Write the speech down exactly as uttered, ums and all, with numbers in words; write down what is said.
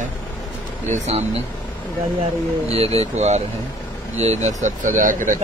ये सामने गाड़ी आ रही है, ये देखो आ रहे हैं, ये इधर सब सजा के रखे।